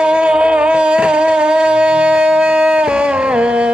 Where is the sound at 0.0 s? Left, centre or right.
Right.